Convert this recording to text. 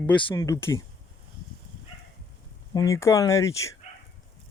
Бесундуки. Унікальна річ.